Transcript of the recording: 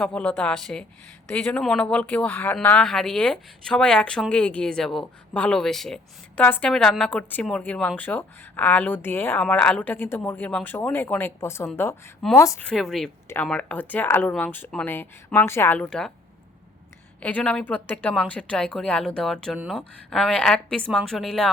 সফলতা আসে। তো এই জন্য মনোবল কেউ না হারিয়ে সবাই একসঙ্গে এগিয়ে যাব ভালোবেসে। তো আজকে আমি রান্না করছি মুরগির মাংস আলু দিয়ে। আমার আলুটা কিন্তু মুরগির মাংস অনেক অনেক পছন্দ, মোস্ট ফেভারিট আমার হচ্ছে আলুর মাংস, মানে মাংসে আলুটা। এই জন্য আমি প্রত্যেকটা মাংসের ট্রাই করি আলু দেওয়ার জন্য। আর আমি এক পিস মাংস নিলে।